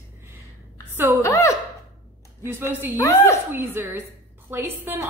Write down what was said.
So you're supposed to use the tweezers, place them